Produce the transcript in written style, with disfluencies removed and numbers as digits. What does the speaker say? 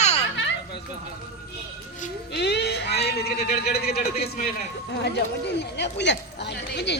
Smile, এদিকে, দিকে smile, হ্যাঁ।